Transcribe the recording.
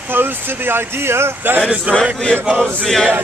Opposed to the idea. That is directly opposed to the idea.